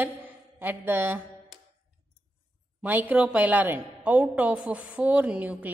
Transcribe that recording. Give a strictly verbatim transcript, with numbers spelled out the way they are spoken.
At the micropylar end, out of four nuclei.